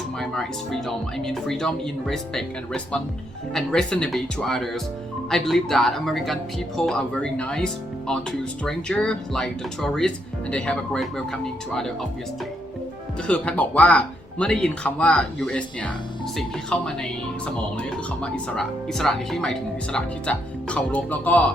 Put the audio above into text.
To my mind is freedom. I mean freedom in respect and response and reasonably to others. I believe that American people are very nice or to stranger like the tourists, and they have a great welcoming to others, obviously. ก็คือแพทบอกว่าเมื่อได้ยินคำว่า US เนี่ย สิ่งที่เข้ามาในสมองเลยก็คือคำว่าอิสระ อิสระในที่หมายถึงอิสระที่จะเคารพแล้วก็